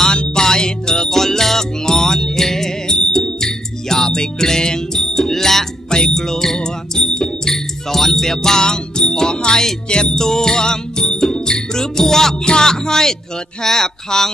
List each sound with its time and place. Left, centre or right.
0.1 s music: left
1.1 s music: centre
5.9 s music: left
7.5 s music: centre
8.4 s music: left
10.1 s music: centre
13.6 s speech: centre